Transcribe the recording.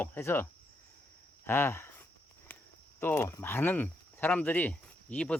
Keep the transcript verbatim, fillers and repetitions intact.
해서 아, 또 많은 사람들이 이 버섯.